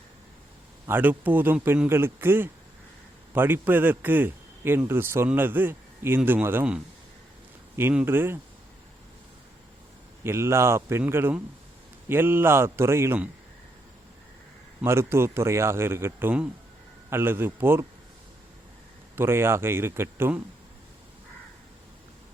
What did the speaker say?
அடுப்பூதும் பெண்களுக்கு படிப்பதற்கு என்று சொன்னது இந்து மதம். இன்று எல்லா பெண்களும் எல்லா துறையிலும், மருத்துவத்துறையாக இருக்கட்டும் அல்லது போர் துறையாக இருக்கட்டும்.